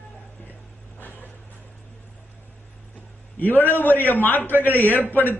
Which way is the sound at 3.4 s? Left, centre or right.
Left.